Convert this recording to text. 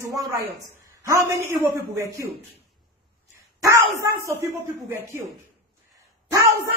Riots, how many Igbo people were killed? Thousands of Igbo people were killed. Thousands.